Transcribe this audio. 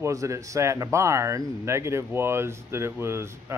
Was that it sat in a barn. Negative was that it was